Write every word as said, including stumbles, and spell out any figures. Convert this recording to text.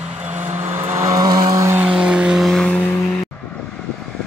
(no speech)